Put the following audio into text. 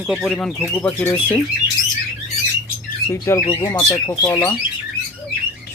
অসংখ্য পরিমাণ ঘুঘু পাখি রয়েছে, সুইটাল ঘুঘু, মাথায় খোপাওয়ালা।